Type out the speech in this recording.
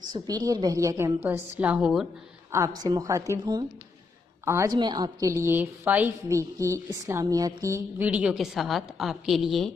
Superior बहरिया campus Lahore आपसे मुखातिब हूँ। आज मैं आपके लिए 5 वीक की इस्लामियात की वीडियो के साथ आपके लिए।